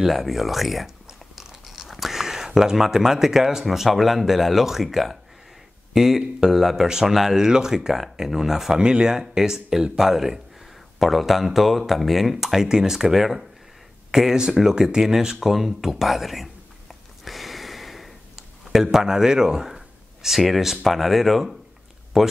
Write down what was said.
La biología. Las matemáticas nos hablan de la lógica y la persona lógica en una familia es el padre. Por lo tanto, también ahí tienes que ver qué es lo que tienes con tu padre. El panadero, si eres panadero, pues